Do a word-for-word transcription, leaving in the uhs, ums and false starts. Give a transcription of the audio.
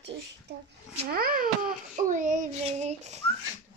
Mama.